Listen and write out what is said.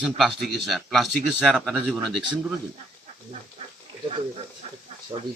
প্লাস্টিকের চেয়ার, প্লাস্টিকের চেয়ার আপনারা জীবনে দেখছেন কোনোদিন? সবই।